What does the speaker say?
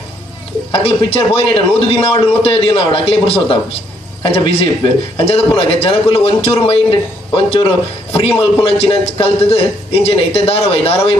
ಅಕ್ಲೆ picture ಪೋಯಿನೇಟ 100 ದಿನ ಆವಡು 150 ದಿನ ಆವಡು ಅಕ್ಲೆ ಪುರ್ಸೊತ್ತ ಅಂಚ ಬಿಸಿ ಇಪ್ಪು. ಅಂಚದ ಪುನಗ ಜನಕುಲು ಒಂಚೂರು ಮೈಂಡ್ ಒಂಚೂರು ಫ್ರೀ ಮಲ್ಪುನಂಚಿನ ಕಲ್ತದ ಇಂಚಿನ ಇತ್ತೆ ಧಾರಾವಾಹಿ.